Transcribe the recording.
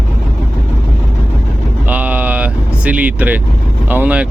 А селітри. А вона.